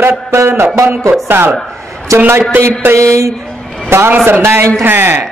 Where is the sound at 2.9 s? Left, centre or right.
Right.